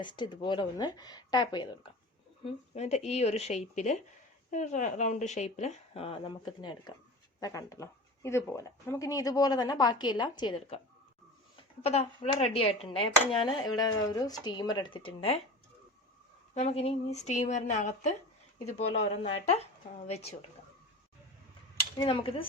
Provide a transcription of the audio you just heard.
Just ഇതുപോലെ ഒന്ന് tap ചെയ്ത് കൊടുക്കാം. എന്നിട്ട് ഈ ഒരു ഷേപ്പിൽ, റൗണ്ട് ഷേപ്പിൽ നമുക്കിതിനെ എടുക്കാം. ഇതാ കണ്ടല്ലോ, ഇതുപോലെ നമുക്കിനി ഇതുപോലെ തന്നെ ബാക്കിയെല്ലാം ചെയ്തെടുക്കാം. അപ്പോൾ ദാ ഇവിടെ റെഡി ആയിട്ടുണ്ട്. അപ്പം ഞാൻ ഇവിടെ ഒരു സ്റ്റീമർ എടുത്തിട്ടുണ്ട്. നമുക്കിനി ഈ സ്റ്റീമറിനകത്ത് ഇതുപോലെ ഓരോന്നായിട്ട് വെച്ച് കൊടുക്കാം. ഇനി നമുക്കിത്